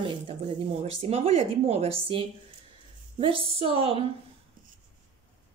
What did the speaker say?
Ha voglia di muoversi, ma voglia di muoversi verso.